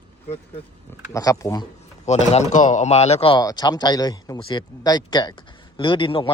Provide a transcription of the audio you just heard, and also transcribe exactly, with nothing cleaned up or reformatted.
Good, good. นะครับผมก็ดังนั้นก็เอามาแล้วก็ช้ำใจเลยหนุ่มเกษตรได้แกะรื้อดินออกมา